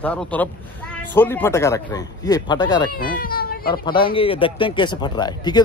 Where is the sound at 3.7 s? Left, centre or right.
Centre.